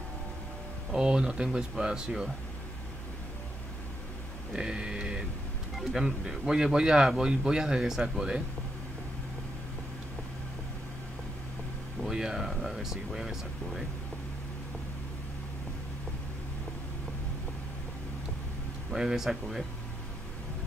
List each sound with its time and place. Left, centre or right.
0.9 s speech: centre
4.6 s a sound: centre
5.8 s speech: centre
12.0 s speech: centre
18.9 s speech: centre